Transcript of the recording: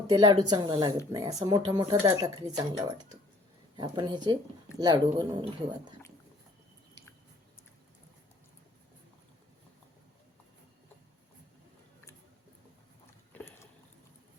ते लाडू चांगला लागत नाही. असा मोठा मोठा दाताखाली चांगला वाटतो. आपण ह्याचे लाडू बनवून घेऊ आता.